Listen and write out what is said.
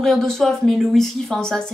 Mourir de soif, mais le whisky, enfin ça.